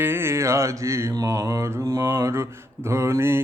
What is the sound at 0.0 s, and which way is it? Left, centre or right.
Mantra, right.